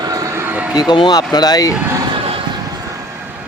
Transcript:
তো কী কমো, আপনারাই।